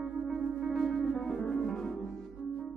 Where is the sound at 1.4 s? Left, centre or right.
Left.